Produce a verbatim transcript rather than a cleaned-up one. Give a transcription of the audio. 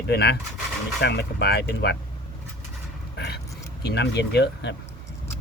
ด้วยนะวันนี้ช่างไม่สบายเป็นหวัด กินน้ำเย็นเยอะครับ